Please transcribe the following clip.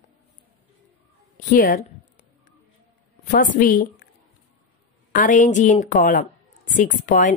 Here, first we arrange in column 6.